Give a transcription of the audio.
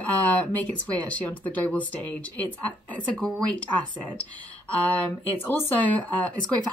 Make its way actually onto the global stage. It's a great asset. It's also it's great for